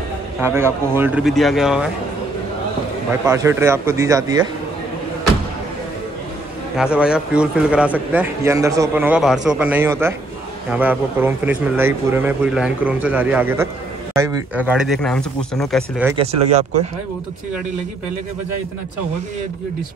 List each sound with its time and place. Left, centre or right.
0.4 s a man's voice: centre
3.3 s speech: centre
6.8 s a man's voice: centre
16.2 s speech: centre